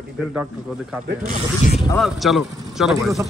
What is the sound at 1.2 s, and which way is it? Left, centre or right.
Speech, right.